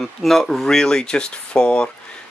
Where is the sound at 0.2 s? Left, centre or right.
Centre.